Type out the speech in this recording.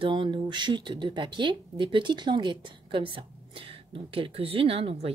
Dans nos chutes de papier, des petites languettes comme ça. Donc quelques-unes, hein, donc vous voyez.